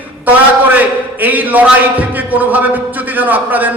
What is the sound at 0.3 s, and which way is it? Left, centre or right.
A man's voice, right.